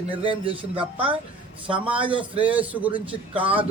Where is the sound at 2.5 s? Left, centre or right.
Centre.